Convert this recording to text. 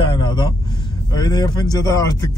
Yani adam. Öyle yapınca da artık.